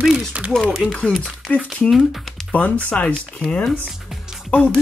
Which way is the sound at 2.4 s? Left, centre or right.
Left.